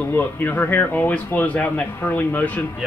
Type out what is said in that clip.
Look, you know, her hair always flows out in that curling motion.